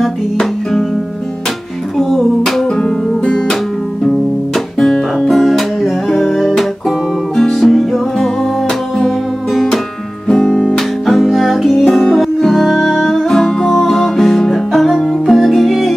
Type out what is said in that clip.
Natin. Oh, ipapaalala ko sa'yo ang aking pangako na ang pag-ibig.